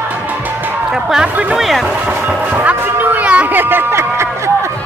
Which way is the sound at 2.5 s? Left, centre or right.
Right.